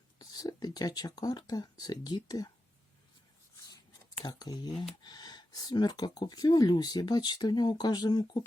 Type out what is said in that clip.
Це дитяча карта, це діти. Так і є. Сімірка кубків, ілюзії. Бачите, у нього в кожному кубку.